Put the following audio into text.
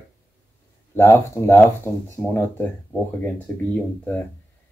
Läuft und läuft und Monate, Wochen gehen vorbei und